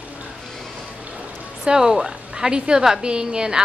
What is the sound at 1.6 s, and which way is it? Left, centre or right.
A woman's voice, centre.